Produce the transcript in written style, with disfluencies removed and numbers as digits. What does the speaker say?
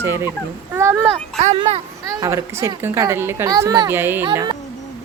ഇരുന്നു. അവർക്ക് ശരിക്കും കടലിൽ കളിച്ച് മതിയായേ ഇല്ല.